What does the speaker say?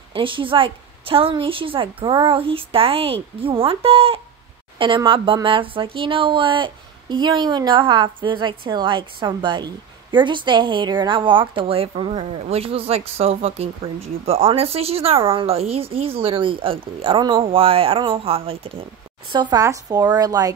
And she's like telling me, she's like, girl, he stank. You want that? And then my bum ass was like, you know what? You don't even know how it feels like to like somebody. You're just a hater. And I walked away from her, which was like so fucking cringy. But honestly, she's not wrong though. He's literally ugly. I don't know why. I don't know how I liked him. So fast forward like